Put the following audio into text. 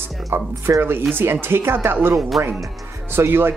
Fairly easy, and take out that little ring. So you like